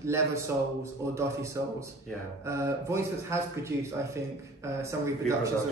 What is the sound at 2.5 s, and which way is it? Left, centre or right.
Speech, centre.